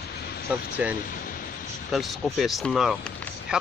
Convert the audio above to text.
الصنف الثاني كنلصقوا فيه الصناره.